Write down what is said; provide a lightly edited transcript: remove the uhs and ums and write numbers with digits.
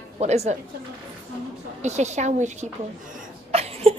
What is it? It's a sandwich keeper.